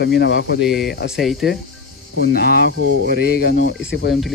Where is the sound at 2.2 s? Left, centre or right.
Left.